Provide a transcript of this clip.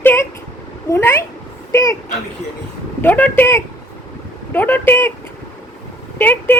Take Munai, take. আমি খেয়ে নিই। Dodo take, Dodo take, take take.